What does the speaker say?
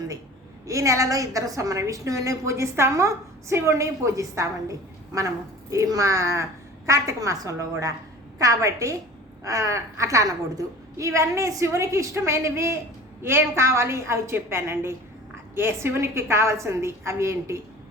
ఈ నెలలో ఇద్దరు సమానం. విష్ణువుని పూజిస్తాము, శివుణ్ణి పూజిస్తామండి మనము ఈ మా కార్తీక మాసంలో కూడా. కాబట్టి అట్లా అనకూడదు. ఇవన్నీ శివునికి ఇష్టమైనవి ఏం కావాలి అవి చెప్పానండి. ఏ శివునికి కావాల్సింది అవి ఏంటి?